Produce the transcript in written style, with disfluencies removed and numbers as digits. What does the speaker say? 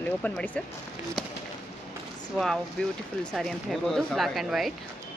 Open ಮಾಡಿ sir. Wow, beautiful sari ಅಂತ ಹೇಳ್ಬೋದು, black and white.